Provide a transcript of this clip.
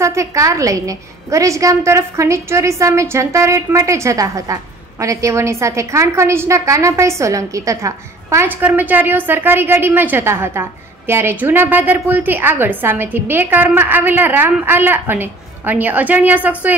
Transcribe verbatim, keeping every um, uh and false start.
સાથે કાર લઈને ગરેજ ગામ તરફ ખનીજ ચોરી સામે જનતા રેડ માટે જતા હતા અને તેઓની સાથે ખાણ ખનીજના કાનાભાઈ સોલંકી તથા પાંચ કર્મચારીઓ સરકારી ગાડીમાં જતા હતા. ત્યારે જૂના ભાદર પુલથી આગળ સામેથી બે કારમાં આવેલા રામ આલા અને અન્ય અજાણ્યા શખ્સોએ